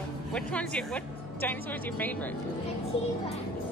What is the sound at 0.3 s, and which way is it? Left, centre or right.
Speech, centre.